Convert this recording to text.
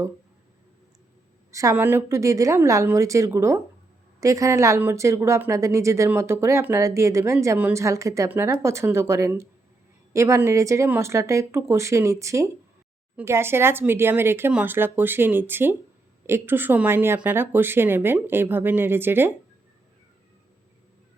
সামান্য একটু দিয়ে দিলাম লাল মরিচের গুঁড়ো। তো এখানে লাল মরিচের গুঁড়ো আপনাদের নিজেদের মতো করে আপনারা দিয়ে দেবেন, যেমন ঝাল খেতে আপনারা পছন্দ করেন। এবার নেড়েচেড়ে মশলাটা একটু কষিয়ে নিচ্ছি। গ্যাসের আঁচ মিডিয়ামে রেখে মশলা কষিয়ে নিচ্ছি। একটু সময় নিয়ে আপনারা কষিয়ে নেবেন এইভাবে নেড়েচেড়ে।